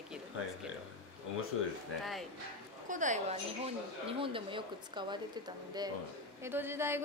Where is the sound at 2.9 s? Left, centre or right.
Right.